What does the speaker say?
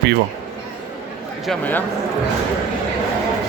Piwo. Idziemy, nie?